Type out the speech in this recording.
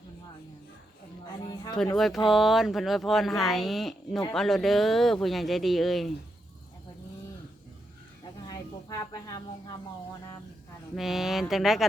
อันนี้เฮา เพิ่นอวยพรเพิ่นอวยพรให้หนบเอาโลดเด้อผู้ใหญ่ใจดีเอ้ย ไอ้คนนี้ แล้วก็ให้ผู้พาไปหาหมอนำค่ะ แม่นจังได้ก็